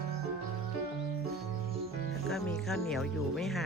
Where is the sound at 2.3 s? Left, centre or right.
Centre.